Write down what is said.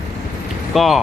ก็